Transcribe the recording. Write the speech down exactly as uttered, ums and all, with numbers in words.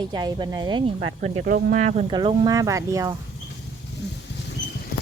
ใจปานใดเด้นี่บัดเพิ่นจะลงมาเพิ่นก็ลงมาบาทเดียว